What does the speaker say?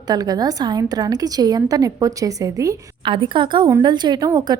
కదా, సాయంత్రానికి చెయ్యంతా నొప్పి వచ్చేసేది. అది కాక ఉండలు చేయటం ఒక